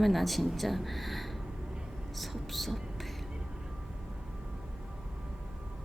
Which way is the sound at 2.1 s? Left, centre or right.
Centre.